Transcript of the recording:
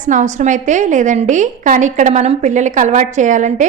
అవసరం అయితే లేదండి. కానీ ఇక్కడ మనం పిల్లలకి అలవాటు చేయాలంటే.